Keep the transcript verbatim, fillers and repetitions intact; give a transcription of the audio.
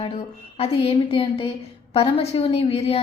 అది ఏమిటి అంటే పరమశివుని వీర్య.